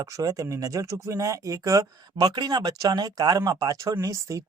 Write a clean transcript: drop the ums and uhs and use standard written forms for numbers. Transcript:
શખ્સોએ તેમની નજર ચૂકવીને એક બકરીના બચ્ચાને કારમાં પાછળની સીટ